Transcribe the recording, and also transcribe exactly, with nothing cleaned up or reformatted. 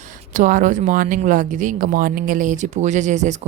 So ఆ రోజు morning vlog ఇది. ఇంకా మార్నింగ్ లేచి పూజ చేసేసుకొని.